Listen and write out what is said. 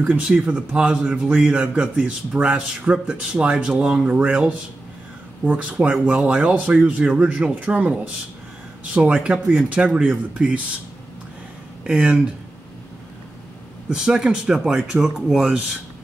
You can see for the positive lead, I've got this brass strip that slides along the rails. Works quite well. I also use the original terminals, so I kept the integrity of the piece. And the second step I took was